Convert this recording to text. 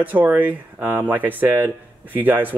Like I said, if you guys